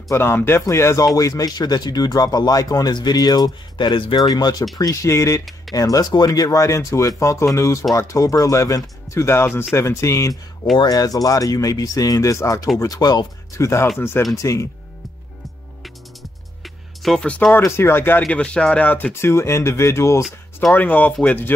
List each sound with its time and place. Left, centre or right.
0.1 s speech: left
4.3 s speech: left
4.7 s speech: left
10.9 s speech: left
13.6 s speech: left
15.8 s music: centre
17.3 s speech: centre
17.6 s speech: left
18.3 s speech: centre
19.2 s speech: left
20.7 s speech: left